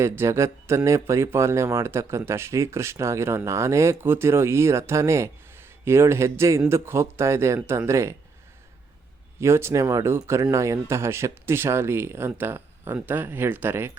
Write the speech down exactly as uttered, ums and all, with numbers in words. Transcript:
ಜಗತ್ತನ್ನೇ ಪರಿಪಾಲನೆ ಮಾಡ್ತಕ್ಕಂಥ ಶ್ರೀಕೃಷ್ಣ ಆಗಿರೋ ನಾನೇ ಕೂತಿರೋ ಈ ರಥನೇ ಏಳು ಹೆಜ್ಜೆ ಹಿಂದಕ್ಕೆ ಹೋಗ್ತಾ ಇದೆ ಅಂತಂದರೆ ಯೋಚನೆ ಮಾಡು ಕರ್ಣ ಎಂತಹ ಶಕ್ತಿಶಾಲಿ ಅಂತ ಅಂತ ಹೇಳ್ತಾರೆ.